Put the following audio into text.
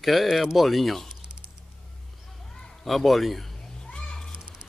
Que é a bolinha, ó. A bolinha.